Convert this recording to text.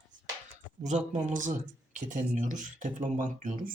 Uzatmamızı ketenliyoruz. Teflon bant diyoruz.